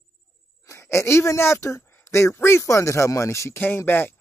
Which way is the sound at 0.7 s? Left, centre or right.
Left.